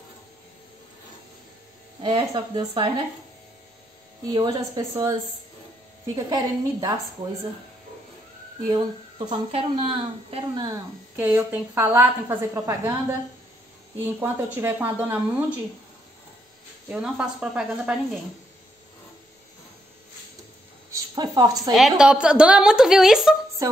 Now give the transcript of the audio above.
É, só que Deus faz, né? E hoje as pessoas ficam querendo me dar as coisas. E eu tô falando, quero não, quero não. Porque eu tenho que falar, tenho que fazer propaganda. E enquanto eu estiver com a Dona Mundi, eu não faço propaganda pra ninguém. Foi forte isso aí, viu? É top. Dona Mundi, tu viu isso? Seu